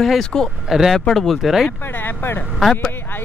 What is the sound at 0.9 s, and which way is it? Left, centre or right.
Speech, centre.